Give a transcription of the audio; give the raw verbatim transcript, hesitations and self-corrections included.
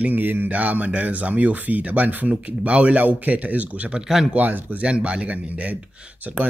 Lingeni ndahamba ndayozama uyofida uba ndifuna ndibawela ukhetha ezi gusha, but khange ndikwazi because ziyandibaleka ndindedwa. Saqonda.